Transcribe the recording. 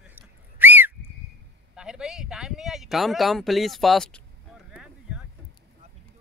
Tahir भाई, time नहीं है। Come, come, please, fast.